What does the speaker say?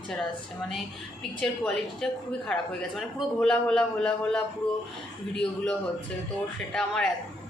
আসছে, মানে পিকচার কোয়ালিটিটা খুবই খারাপ হয়ে গেছে, মানে পুরো ঘোলা ঘোলা ঘোলা ঘোলা পুরো ভিডিওগুলো হচ্ছে। তো সেটা আমার।